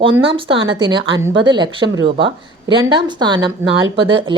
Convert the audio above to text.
ഒന്നാം സ്ഥാനത്തിന് 50 ലക്ഷം രൂപ, രണ്ടാം സ്ഥാനം 40.